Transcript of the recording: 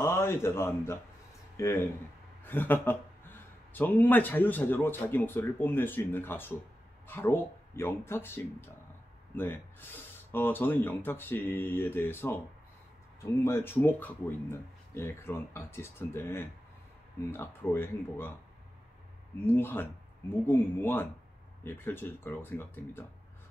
아이, 대단합니다. 예. 정말 자유자재로 자기 목소리를 뽐낼 수 있는 가수, 바로 영탁 씨입니다. 네. 저는 영탁 씨에 대해서 정말 주목하고 있는, 예, 그런 아티스트인데, 앞으로의 행보가 무한, 무궁무한, 예, 펼쳐질 거라고 생각됩니다.